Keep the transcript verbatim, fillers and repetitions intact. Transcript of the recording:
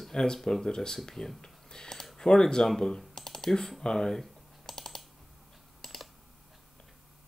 As per the recipient. For example, if I